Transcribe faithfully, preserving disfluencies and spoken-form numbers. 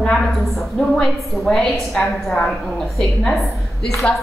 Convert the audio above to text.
Parameters of pneumoids, the weight and um, thickness. This last